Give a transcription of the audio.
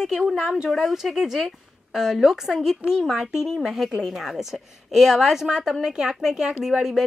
એક એવું નામ જોડાયું છે કે જે લોકસંગીતની માટીની મહેક લઈને આવે છે. એ અવાજમાં તમને ક્યાંક ને ક્યાંક દિવાળીબેન.